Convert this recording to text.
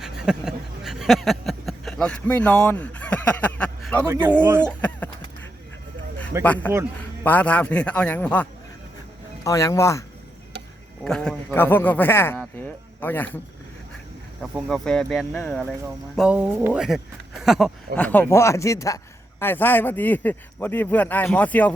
เราจะไม่นอน เราต้องอยู่ ไม่กินพุ่น ป้าถามนี่เอาหยังบ่ เอาหยังบ่ โอ้ย กาแฟ มาเถอะ เอาหยัง กาแฟแบนเนอร์อะไรก็เอามา โอ้ย เอาเพราะอาทิตย์อะไอ้ไส้พอดี พอดีเพื่อนไอ้หมอเซียว